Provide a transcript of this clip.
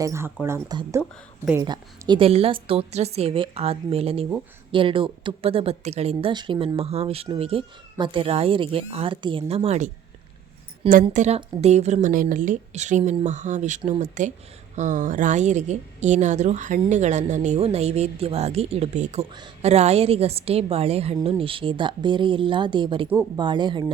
ಹಾಕೊಳ್ಳೋಂತಹದ್ದು ಬೇಡ. ಇದೆಲ್ಲ ಸ್ತೋತ್ರ ಸೇವೆ ಆದಮೇಲೆ ನೀವು 2 ತುಪ್ಪದ ಬತ್ತಿಗಳಿಂದ ಶ್ರೀಮನ್ ಮಹಾವಿಷ್ಣುವಿಗೆ ಮತ್ತು ರಾಯರಿಗೆ ಆರತಿಯನ್ನು ಮಾಡಿ. ನಂತರ ದೇವರ ಮನೆಯಲ್ಲಿ ಶ್ರೀಮನ್ ಮಹಾವಿಷ್ಣು ಮತ್ತು ರಾಯರಿಗೆ ಏನಾದರೂ ಹಣ್ಣುಗಳನ್ನು ನೀವು ನೈವೇದ್ಯವಾಗಿ ಇಡಬೇಕು. ರಾಯರಿಗಷ್ಟೇ ಬಾಳೆಹಣ್ಣು ನಿಷೇಧ, ಬೇರೆ ಎಲ್ಲ ದೇವರಿಗೂ ಬಾಳೆಹಣ್ಣನ್ನು.